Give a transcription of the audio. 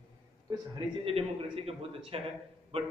तो सारी चीज़ें डेमोक्रेसी का बहुत अच्छा है, बट।